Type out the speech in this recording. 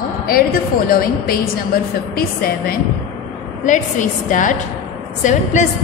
Add the following, page number 57. Let's we start. 7 plus.